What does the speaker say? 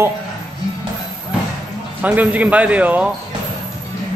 상대 움직임 봐야 돼요.